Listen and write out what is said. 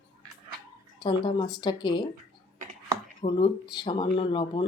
চান্দা মাছটাকে হলুদ, সামান্য লবণ।